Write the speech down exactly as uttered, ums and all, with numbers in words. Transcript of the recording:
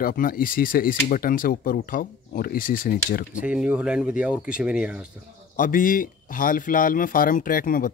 अपना इसी से इसी बटन से ऊपर उठाओ और इसी से नीचे रखो। ये न्यू हॉलैंड में दिया और किसी में नहीं आया आज तक। अभी हाल फिलहाल में फार्म ट्रैक में बता।